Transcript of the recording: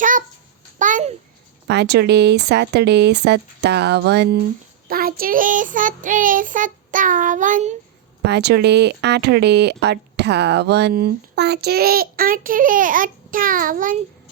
56. પાંચડે સાતડે 57. પાંચડે સાતડે 57. પાંચડે આઠડે 58. પાંચડે આઠડે 58.